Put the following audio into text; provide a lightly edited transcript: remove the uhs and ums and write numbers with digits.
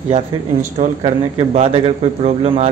या फिर इंस्टॉल करने के बाद अगर कोई प्रॉब्लम आ